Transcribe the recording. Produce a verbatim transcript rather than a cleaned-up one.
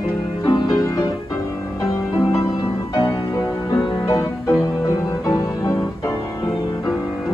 (no speech)